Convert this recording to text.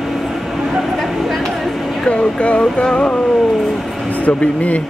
Go, go, go! You still beat me.